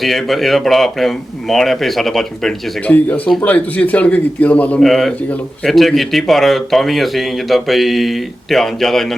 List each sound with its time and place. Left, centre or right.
0.0 s speech: centre
2.8 s a man's voice: centre
4.8 s speech: centre